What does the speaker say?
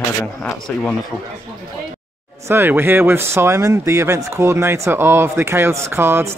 Heaven, absolutely wonderful. So we're here with Simon, the events coordinator of the Chaos Cards.